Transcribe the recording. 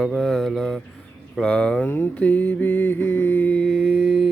বেলা ক্লান্তিবিহীন।